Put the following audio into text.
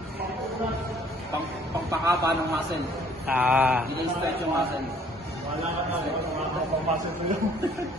Pangpahaba ng muscle. Ah. Ini-stretch yung muscle. Wala ka na, makakapapasok.